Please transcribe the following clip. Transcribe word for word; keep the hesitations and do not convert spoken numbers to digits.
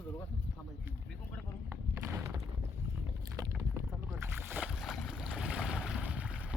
मी कोणकडे करू? चालू कर.